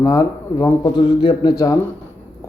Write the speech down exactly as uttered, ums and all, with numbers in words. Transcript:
আপনার রংপত্র যদি আপনি চান।